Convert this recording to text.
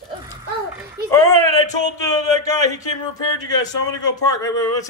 Oh, All right, I told that guy, he came and repaired you guys, so I'm going to go park. Wait, wait, wait.